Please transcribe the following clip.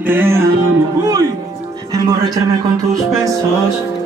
Te amo. Uy. Emborracharme con tus besos.